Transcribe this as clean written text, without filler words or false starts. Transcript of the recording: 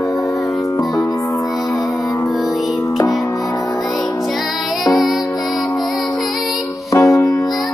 First notice and believe capital HIMA.